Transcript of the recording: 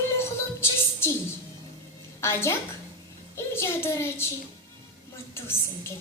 Хлопче, стій. А як ім'я, до речі, матусеньке?